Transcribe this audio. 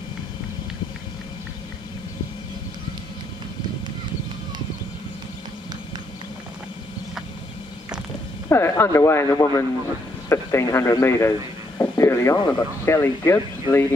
Underway in the women's 1500 metres. Early on, we've got Sally Gibbs leading.